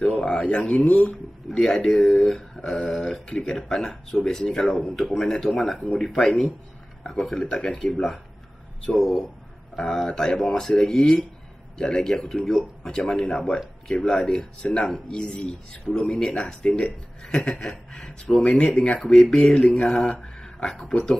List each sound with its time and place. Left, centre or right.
0.0 s speech: left; by 3.2 s centre
3.3 s speech: centre
9.8 s speech: centre